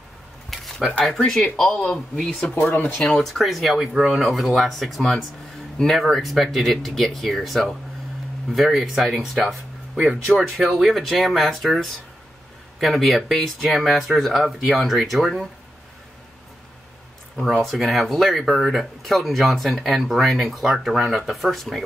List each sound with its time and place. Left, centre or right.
0.5 s a sound: centre
1.2 s speech: centre
2.4 s speech: centre
3.0 s speech: centre
17.4 s speech: centre